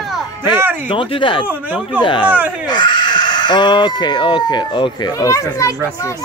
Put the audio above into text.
Daddy, Hey, don't do that. Doing, man? Don't do that. Okay. Restless.